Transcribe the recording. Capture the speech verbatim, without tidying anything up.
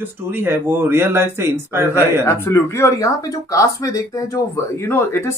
जो स्टोरी है वो रियल लाइफ से इंस्पायर है या नहीं? एब्सोल्युटली। और यहाँ पे जो कास्ट में देखते हैं, जो you know it is.